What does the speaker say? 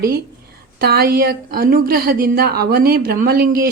ತಾಯಿಯ ಅನುಗ್ರಹದಿಂದ ಅವನೇ.